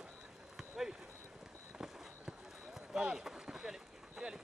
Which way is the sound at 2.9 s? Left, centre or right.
Centre.